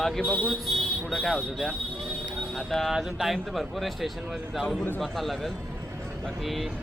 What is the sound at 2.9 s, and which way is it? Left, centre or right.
Speech, centre.